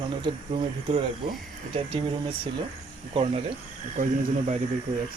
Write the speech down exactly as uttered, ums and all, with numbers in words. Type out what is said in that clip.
এটা রুমের ভিতরে রাখবো। এটা টিভি রুমে ছিল কর্নারে, কয়েকদিনের জন্য বাইরে বের করে রাখছি।